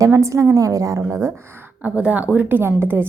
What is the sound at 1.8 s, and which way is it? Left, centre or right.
A woman's voice, right.